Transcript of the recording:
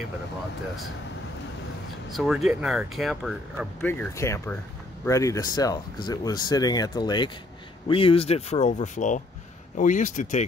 David about this. So we're getting our camper, our bigger camper, ready to sell because it was sitting at the lake. We used it for overflow, and we used to take